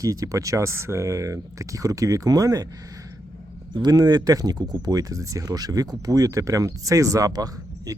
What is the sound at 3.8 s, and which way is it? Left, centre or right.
Speech, right.